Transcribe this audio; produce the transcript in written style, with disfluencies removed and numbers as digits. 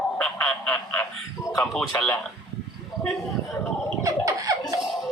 คำพูดฉันแหละ